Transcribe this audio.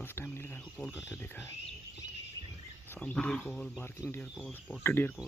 First time नीलगाय को call करते देखा है। Sambar deer call, barking deer call, spotted deer call.